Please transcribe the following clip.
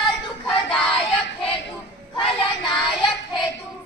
दुखदायक है तू, खलनायक है तू.